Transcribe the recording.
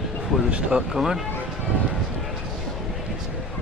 Before they start coming.